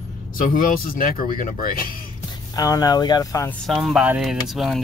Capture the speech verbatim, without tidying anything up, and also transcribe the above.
So who else's neck are we gonna break? I don't know. We gotta find somebody that's willing to.